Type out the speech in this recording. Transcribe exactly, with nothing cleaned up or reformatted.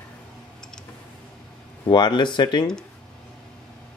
Wireless setting.